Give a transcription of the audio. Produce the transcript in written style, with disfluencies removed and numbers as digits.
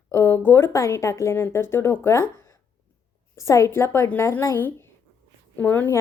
गोड पाणी टाकल्यानंतर तो ढोकळा साईडला पडणार नाही, म्हणून.